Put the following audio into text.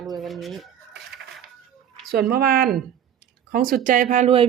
รวยวันนี้ ส่วนเมื่อวาน ของสุดใจพารวย